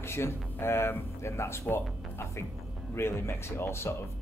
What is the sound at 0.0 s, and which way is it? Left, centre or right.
Speech, left.